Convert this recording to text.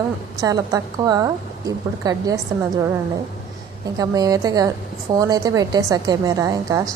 చాలా తక్కువ. ఇప్పుడు కట్ చేస్తున్నా చూడండి. ఇంకా మేమైతే ఫోన్ అయితే పెట్టేసా కెమెరా. ఇంకా.